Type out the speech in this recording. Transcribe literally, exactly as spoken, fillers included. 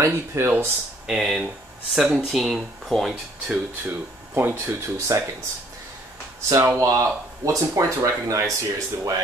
ninety pills in seventeen point two two point two two seconds. So uh, what's important to recognize here is the way.